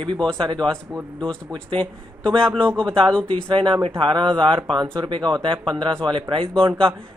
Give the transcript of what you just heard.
ये भी बहुत सारे दोस्त पूछते हैं। तो मैं आप लोगों को बता दूं, तीसरा इनाम 18,500 रुपये का होता है 1500 वाले प्राइस बॉन्ड का।